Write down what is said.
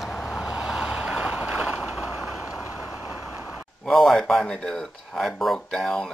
Well, I finally did it. I broke down.